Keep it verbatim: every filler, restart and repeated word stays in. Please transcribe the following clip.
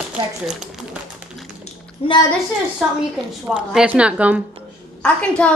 Texture. No, this is something you can swallow. It's not gum. I can tell.